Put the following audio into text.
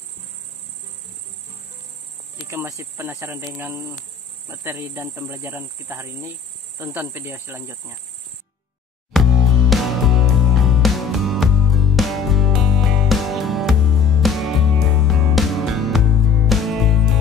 Jika masih penasaran dengan materi dan pembelajaran kita hari ini, tonton video selanjutnya.